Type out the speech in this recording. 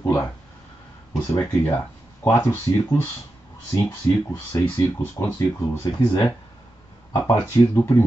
Circular. Você vai criar 4 círculos, 5 círculos, 6 círculos, quantos círculos você quiser, a partir do primeiro.